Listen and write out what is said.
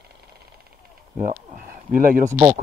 Ja, vi lägger oss bakom.